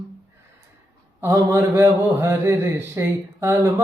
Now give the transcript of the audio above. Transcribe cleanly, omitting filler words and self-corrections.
আমার ব্যবহারের সেই।